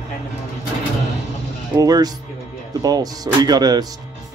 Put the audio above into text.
Well, where's the balls? So you gotta.